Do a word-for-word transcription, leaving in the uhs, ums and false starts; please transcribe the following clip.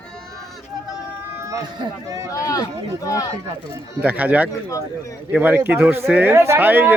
দেখা যাক এবারে কি ধরছে। সাইজ।